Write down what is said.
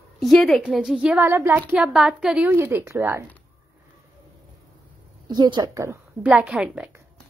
ये देख लें जी, ये वाला ब्लैक की आप बात कर रही हो, ये देख लो यार, ये चेक करो, ब्लैक हैंडबैग।